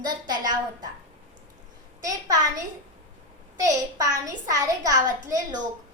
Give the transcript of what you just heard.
तलाव होता. ते पाणी सारे गावातले लोक.